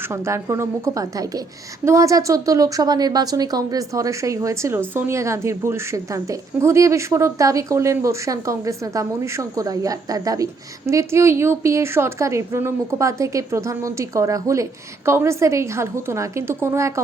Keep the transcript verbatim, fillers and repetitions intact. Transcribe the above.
সন্তান প্রণব মুখোপাধ্যায়কে। দু হাজার চোদ্দ লোকসভা নির্বাচনে কংগ্রেস ধরাশায়ী হয়েছিল সোনিয়া গান্ধীর ভুল সিদ্ধান্তে। ঘুরিয়ে বিস্ফোরক দাবি করলেন বর্ষিয়ান কংগ্রেস নেতা মণিশঙ্কর আইয়ার। তার দাবি, দ্বিতীয় ইউপিএ সরকারে প্রণব মুখোপাধ্যায়কে প্রধানমন্ত্রী করা হলে কংগ্রেসের এই হাল হতো না, কিন্তু কোনো এক।